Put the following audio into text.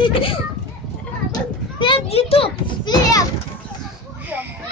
Привет, Ютуб! Привет!